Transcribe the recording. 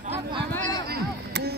จังหวะยังไงโอ้